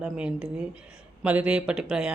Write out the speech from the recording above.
ఏంటిది, మళ్ళీ రేపటి ప్రయాణం.